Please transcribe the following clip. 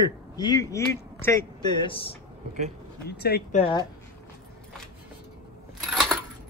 Here, you take this. Okay. You take that.